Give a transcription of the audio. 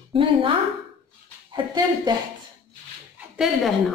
منا حتى لتحت حتى لهنا.